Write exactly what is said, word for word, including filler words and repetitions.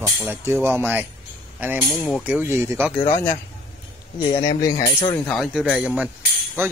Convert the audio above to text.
Hoặc là chưa bo mài. Anh em muốn mua kiểu gì thì có kiểu đó nha. Cái gì anh em liên hệ số điện thoại tiêu đề giùm mình. Có.